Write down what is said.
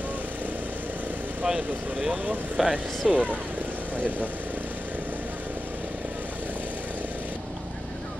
Fajne to sura, jelo? Fajn sura. Jedno.